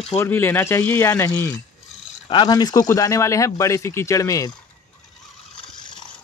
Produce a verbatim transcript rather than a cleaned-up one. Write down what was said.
Four भी लेना चाहिए या नहीं। अब हम इसको कुदाने वाले हैं बड़े से कीचड़ में।